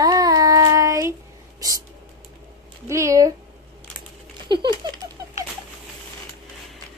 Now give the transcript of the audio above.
Bye! Psst! Clear!